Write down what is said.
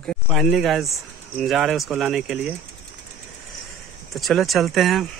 Finally guys हम जा रहे हैं उसको लाने के लिए, तो चलो चलते हैं।